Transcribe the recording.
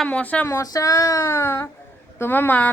মশা মশা, তোমার মা।